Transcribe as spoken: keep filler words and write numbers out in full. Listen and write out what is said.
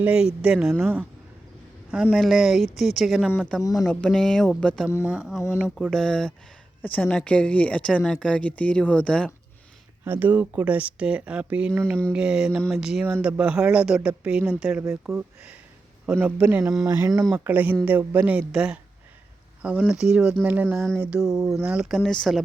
ಇದ್ದೆ ನಾನು. ಆಮೇಲೆ ಇತ್ತೀಚೆಗೆ ನಮ್ಮ ತಮ್ಮನೊಬ್ಬನೇ ಒಬ್ಬ ತಮ್ಮ, ಅವನು ಕೂಡ ಅಚಾನಕ್ಕಾಗಿ ಅಚಾನಕ್ಕಾಗಿ ತೀರಿ ಹೋದ. ಅದು ಕೂಡ ಅಷ್ಟೇ, ಆ ಪೇನು ನಮಗೆ ನಮ್ಮ ಜೀವನದ ಬಹಳ ದೊಡ್ಡ ಪೇನ್ ಅಂತ ಹೇಳಬೇಕು. ಅವನೊಬ್ಬನೇ ನಮ್ಮ ಹೆಣ್ಣು ಮಕ್ಕಳ ಹಿಂದೆ ಒಬ್ಬನೇ ಇದ್ದ. ಅವನು ತೀರಿ ಹೋದ್ಮೇಲೆ ನಾನಿದು ನಾಲ್ಕನೇ ಸಲ.